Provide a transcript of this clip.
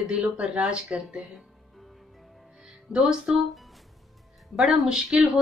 दिलों पर राज करते हैं। दोस्तों, बड़ा मुश्किल।